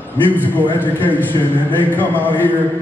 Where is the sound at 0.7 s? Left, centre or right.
Left.